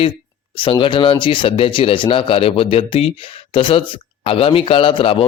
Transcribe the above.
संघटनांची सध्याची रचना, कार्यपद्धती तसंच आगामी काळात.